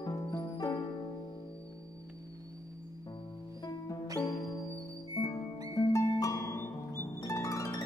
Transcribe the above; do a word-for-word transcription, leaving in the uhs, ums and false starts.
(no speech)